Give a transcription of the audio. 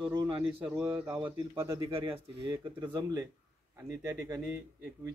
तरुण आणि सर्व गावातील पदाधिकारी असतील हे एकत्र जमले आणि त्या ठिकाणी एक.